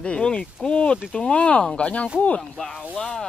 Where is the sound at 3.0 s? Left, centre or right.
Centre.